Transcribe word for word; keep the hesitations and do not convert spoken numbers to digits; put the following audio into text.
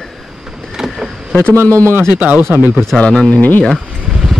Saya cuma mau mengasih tahu sambil perjalanan ini ya.